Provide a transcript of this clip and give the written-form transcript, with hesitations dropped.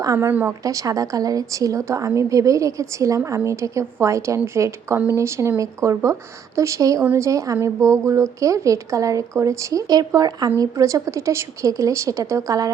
আমার মগটা সাদা কালারের ছিল, তো আমি ভেবেই রেখেছিলাম আমি এটাকে white and red কম্বিনেশনে মেক করব। তো সেই অনুযায়ী আমি বউগুলোকে রেড কালারে করেছি। এরপর আমি প্রজাপতিটা শুকিয়ে গেলে সেটাতেও কালার।